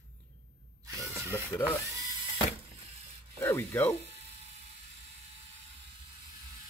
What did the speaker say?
Let's lift it up. There we go.